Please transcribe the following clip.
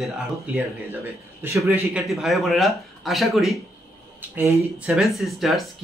আরো ক্লিয়ার হয়ে যাবে। তো সুপ্রিয় শিক্ষার্থী ভাই বোনেরা, আশা করি এই সেভেন সিস্টার্স।